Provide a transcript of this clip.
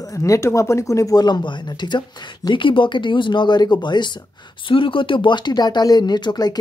नेटवर्कमा पनि कुनै प्रब्लम भएन, ठिक छ। लिकी बकेट युज नगरेको भए सुरुको त्यो बस्टी डाटाले नेटवर्कलाई।